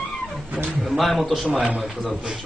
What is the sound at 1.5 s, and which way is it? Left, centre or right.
Speech, centre.